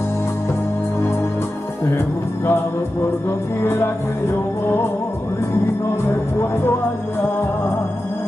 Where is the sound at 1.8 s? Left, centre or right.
Left.